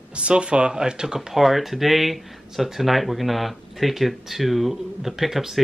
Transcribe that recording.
Sofa I took apart today, so tonight we're gonna take it to the pickup station.